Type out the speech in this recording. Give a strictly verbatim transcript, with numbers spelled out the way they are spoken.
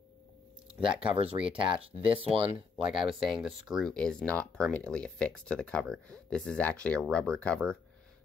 That cover's reattached. This one, like I was saying, the screw is not permanently affixed to the cover. This is actually a rubber cover.